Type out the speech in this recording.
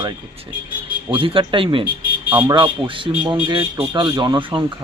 লড়াই করছে। অধিকারটাই মেন। আমরা পশ্চিমবঙ্গের টোটাল জনসংখ্যা।